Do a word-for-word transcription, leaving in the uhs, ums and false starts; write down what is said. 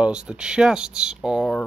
The chests are